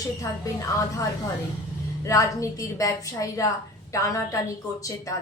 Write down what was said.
থাকবেন আধার ঘরে। রাজনীতির ব্যবসায়ীরা টানাটানি করছে।